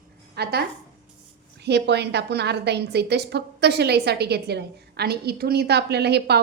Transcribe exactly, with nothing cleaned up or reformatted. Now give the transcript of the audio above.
आता हे पॉईंट आपण अर्धा इंच इथं फक्त शिलाईसाठी घेतलेलं आहे आणि इथून इथं आपल्याला हे पाव.